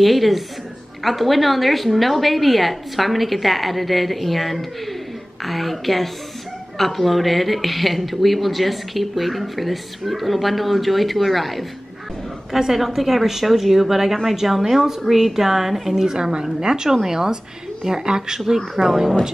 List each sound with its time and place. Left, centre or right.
0.0 s speech: centre
12.7 s a woman's voice: centre
16.2 s a woman's voice: right